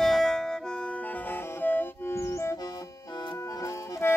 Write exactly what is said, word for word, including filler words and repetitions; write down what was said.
(no speech)